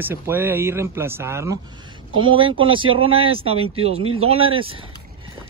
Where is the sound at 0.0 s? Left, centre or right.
Centre.